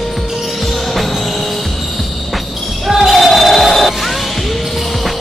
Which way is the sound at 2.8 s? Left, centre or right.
Centre.